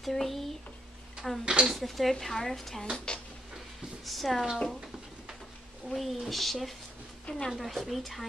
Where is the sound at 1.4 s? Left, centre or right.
Right.